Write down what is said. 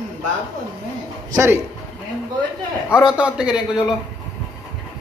सरी। और होता होते के रेंको जोलो।